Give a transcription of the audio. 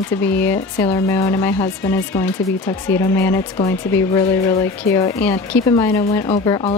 To be Sailor Moon and my husband is going to be Tuxedo Man. It's going to be really, really cute. And keep in mind, I went over all